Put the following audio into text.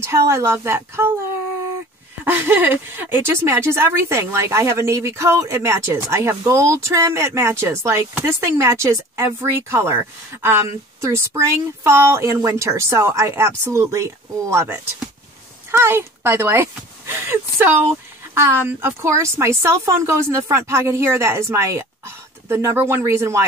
Tell I love that color. It just matches everything. Like, I have a navy coat, it matches. I have gold trim, it matches. Like, this thing matches every color through spring, fall, and winter. So I absolutely love it. Hi, by the way. So, of course, my cell phone goes in the front pocket here. That is the number one reason why